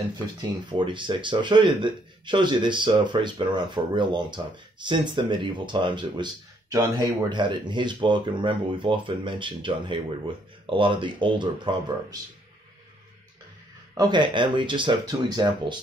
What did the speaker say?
And 1546. So shows you this phrase has been around for a real long time. Since the medieval times, it was John Hayward had it in his book. And remember, we've often mentioned John Hayward with a lot of the older proverbs. Okay, and we just have two examples.